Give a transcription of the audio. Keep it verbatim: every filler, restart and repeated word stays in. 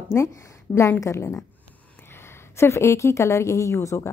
आपने ब्लेंड कर लेना है। सिर्फ एक ही कलर यही यूज़ होगा।